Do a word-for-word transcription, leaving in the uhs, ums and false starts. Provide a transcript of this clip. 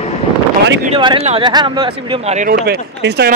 हमारी video viral ना हो जाए, हम लोग ऐसी वीडियो बना रहे हैं रोड पे इंस्टाग्राम।